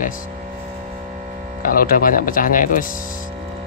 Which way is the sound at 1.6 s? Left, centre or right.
Left.